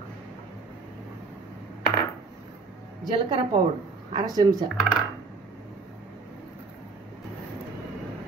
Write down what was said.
జీలకర్ర పౌడర్ అర చెంచా.